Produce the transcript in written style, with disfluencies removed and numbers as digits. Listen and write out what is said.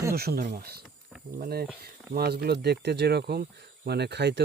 সুন্দর সুন্দর মাছ, মানে মাছগুলো দেখতে যেরকম, মানে খাইতে।